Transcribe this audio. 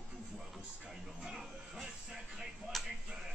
Pouvoir au Skylander. Un sacré protecteur.